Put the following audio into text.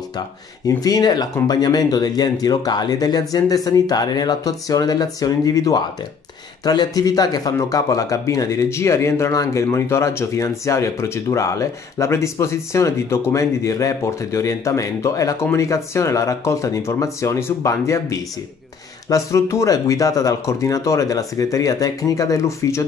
Infine, l'accompagnamento degli enti locali e delle aziende sanitarie nell'attuazione delle azioni individuate. Tra le attività che fanno capo alla cabina di regia rientrano anche il monitoraggio finanziario e procedurale, la predisposizione di documenti di report e di orientamento e la comunicazione e la raccolta di informazioni su bandi e avvisi. La struttura è guidata dal coordinatore della segreteria tecnica dell'ufficio.